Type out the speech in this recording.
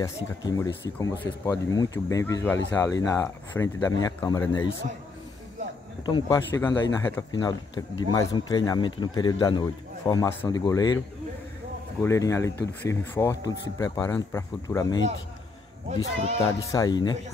65 aqui em Murici, como vocês podem muito bem visualizar ali na frente da minha câmera, não é isso? Estamos quase chegando aí na reta final de mais um treinamento no período da noite. Formação de goleiro, goleirinho ali tudo firme e forte, tudo se preparando para futuramente desfrutar de sair, né?